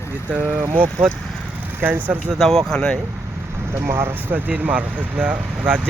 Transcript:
जिथं मोफत कॅन्सरचा दवाखाना आहे. तर महाराष्ट्रातल्या राज्यात.